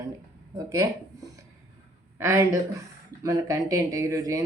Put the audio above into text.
Okay, and మన content ఈరోజు.